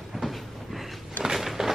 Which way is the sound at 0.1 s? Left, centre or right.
Centre.